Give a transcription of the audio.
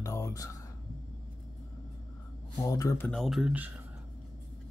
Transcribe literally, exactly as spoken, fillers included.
Dogs. Waldrop and Eldridge.